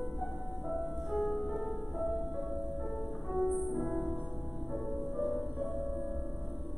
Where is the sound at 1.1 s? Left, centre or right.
Centre.